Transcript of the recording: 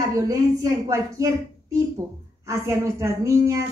La violencia en cualquier tipo hacia nuestras niñas.